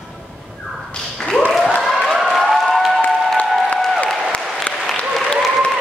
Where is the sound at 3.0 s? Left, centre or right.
Left.